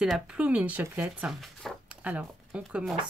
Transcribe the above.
C'est la Plum Chocolate. Alors, on commence.